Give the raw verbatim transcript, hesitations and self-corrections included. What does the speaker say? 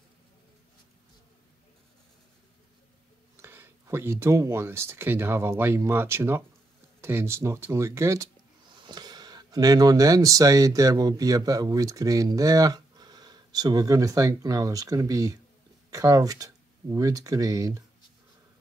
What you don't want is to kind of have a line matching up. It tends not to look good. And then on the inside there will be a bit of wood grain there. So we're going to think, well, there's going to be curved wood grain.